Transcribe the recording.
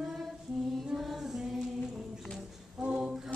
The King of angels, oh.